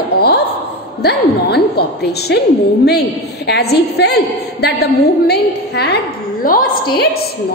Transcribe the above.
Of the non-cooperation movement, as he felt that the movement had lost its